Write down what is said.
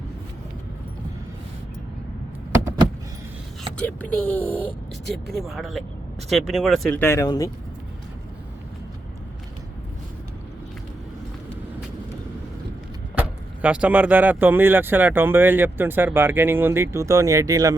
Stepney వాడలే, stepney కూడా సిల్ టైరే ఉంది. Customer ధర 9,90,000 చెప్తుంది సార్, బార్గెనింగ్ ఉంది. 2018లో.